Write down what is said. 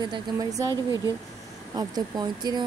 ताकि हमारी सारी वीडियो आप तक पहुंचती रहे।